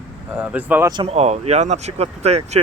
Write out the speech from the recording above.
Wyzwalaczem, o, ja na przykład tutaj jak